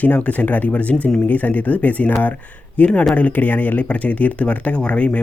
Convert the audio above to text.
சீனாவுக்கு சென்ற அதிபர் ஜி ஜின்பிங்கை சந்தித்து பேசினார். இரு நாடுகளுக்கிடையான எல்லை பிரச்சினை தீர்த்து வர்த்தக உறவை.